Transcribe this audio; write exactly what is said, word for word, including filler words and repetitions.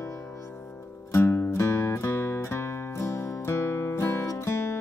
(no speech)